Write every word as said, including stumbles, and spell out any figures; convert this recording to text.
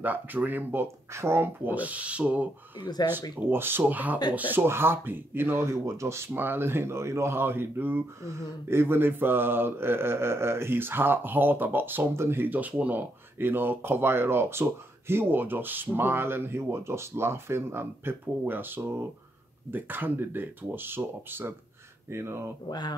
That dream, but Trump was so He was happy. Was so ha- was so happy. You know, he was just smiling. You know, you know how he do. Mm-hmm. Even if uh, uh, uh, uh, he's hot about something, he just wanna, you know, cover it up. So he was just smiling. Mm-hmm. He was just laughing, and people were so. The candidate was so upset, you know. Wow.